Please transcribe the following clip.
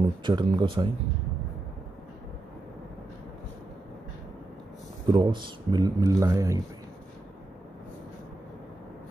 उच्चाटन का sign, cross मिलना है यहीं पे।